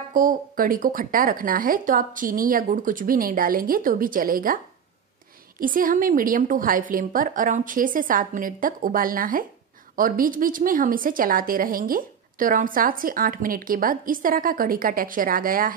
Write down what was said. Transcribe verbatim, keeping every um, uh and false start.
आपको कढ़ी को खट्टा रखना है तो आप चीनी या गुड़ कुछ भी नहीं डालेंगे तो भी चलेगा। इसे हमें medium to high flame पर अराउंड छः से सात मिनट तक उबालना है और बीच बीच में हम इसे चलाते रहेंगे। तो अराउंड सात से आठ मिनट के बाद इस तरह का कढ़ी का टेक्सचर आ गया है।